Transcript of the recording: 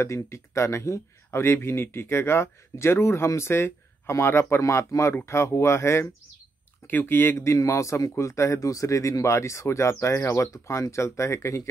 दिन टिकता नहीं और ये भी नहीं टिकेगा। ज़रूर हमसे हमारा परमात्मा रूठा हुआ है, क्योंकि एक दिन मौसम खुलता है, दूसरे दिन बारिश हो जाता है, हवा तूफान चलता है, कहीं।